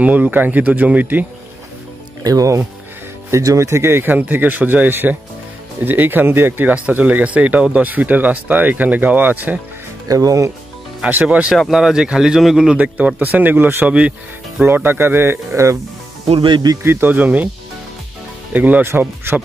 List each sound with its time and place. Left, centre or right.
0.0 s speech: right
2.2 s speech: right
3.3 s speech: right
4.0 s speech: right
6.7 s speech: right
10.0 s speech: right
11.0 s speech: right
11.2 s a man's voice: centre
12.8 s speech: right
13.8 s speech: right
14.6 s speech: right
16.8 s speech: right
18.5 s speech: right
18.9 s speech: right